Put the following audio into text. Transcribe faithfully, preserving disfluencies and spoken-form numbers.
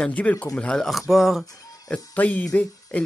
نجيب لكم هالأخبار الطيبة.